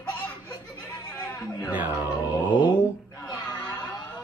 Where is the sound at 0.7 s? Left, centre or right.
Left.